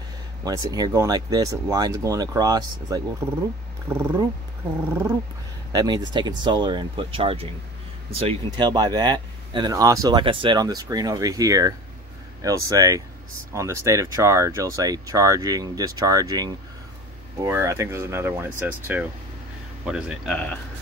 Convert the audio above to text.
When it's sitting here going like this, it lines going across. It's like, that means it's taking solar input charging. And so you can tell by that. And then also, like I said, on the screen over here, it'll say on the state of charge, it'll say charging, discharging, or I think there's another one it says too. What is it?